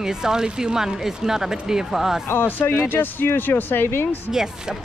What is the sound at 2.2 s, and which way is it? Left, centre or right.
Speech, left.